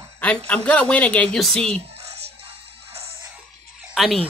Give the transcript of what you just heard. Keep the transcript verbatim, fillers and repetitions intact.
I'm, I'm gonna win again, you see. I mean,